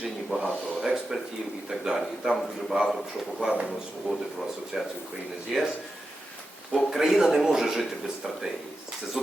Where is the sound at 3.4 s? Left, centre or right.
Centre.